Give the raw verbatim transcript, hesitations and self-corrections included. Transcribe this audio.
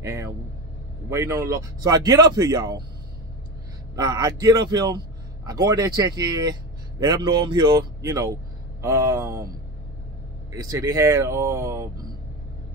And waiting on the load. So I get up here, y'all. Uh, I get up here. I go in there, check in, let them know I'm here. You know, um, they said they had um.